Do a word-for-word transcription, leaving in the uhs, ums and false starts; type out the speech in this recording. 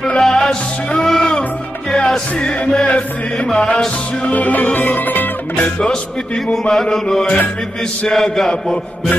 Δίπλα σου και ας είμαι θύμα σου. Με το σπίτι μου μαλώνω επειδή σε αγαπώ. Με